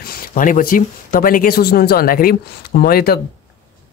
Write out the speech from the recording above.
भनेपछि तपाईँले के सोच्नुहुन्छ भन्दाखेरि मैले त।